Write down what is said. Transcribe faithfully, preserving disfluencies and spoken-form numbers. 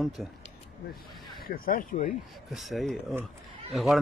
Mas caçaste aí? Cacei. Oh. Agora.